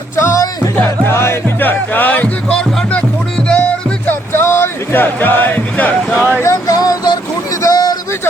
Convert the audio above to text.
চাই। বিচার চাই, বিচার চাই। আরজি কর কাণ্ডে খুনিদের বিচার চাই। বিচার চাই, বিচার চাই। প্রিয়াঙ্কা হালদার খুনিদের বিচার।